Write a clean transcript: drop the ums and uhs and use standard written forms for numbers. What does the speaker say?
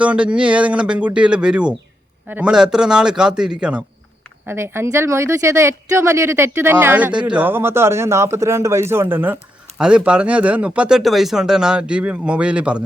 അതുകൊണ്ട് ഇനി ഏതെങ്കിലും പെൺകുട്ടികൾ വരുമോ? നമ്മൾ എത്ര നാൾ കാത്തിരിക്കണം? അതെ, അഞ്ചൽ മൊയ്തു ചെയ്ത ഏറ്റവും വലിയൊരു തെറ്റ് തന്നെയാണ്. ലോകം മൊത്തം അറിഞ്ഞ 42 വയസ്സ് കൊണ്ടെന്ന് അത് പറഞ്ഞത് 38 വയസ്സ് കൊണ്ടാണ് TV മൊബൈലിൽ പറഞ്ഞത്.